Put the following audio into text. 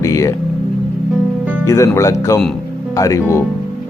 இதன் விளக்கம் அறிவோம்.